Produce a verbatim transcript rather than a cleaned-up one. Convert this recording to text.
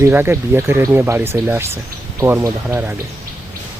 আগে বিয়ে করে নিয়ে বাড়ি চলে আসছে কর্ম ধরার আগে।